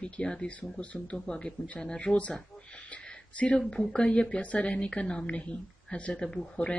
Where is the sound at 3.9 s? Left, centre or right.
Left.